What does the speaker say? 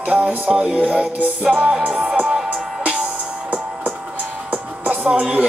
That's all you had to say. That's all you.